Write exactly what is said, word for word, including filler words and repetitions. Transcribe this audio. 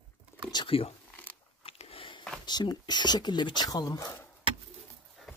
Çıkıyor. Şimdi şu şekilde bir çıkalım.